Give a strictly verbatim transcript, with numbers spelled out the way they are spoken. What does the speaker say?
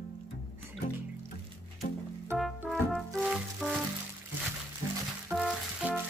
세 개.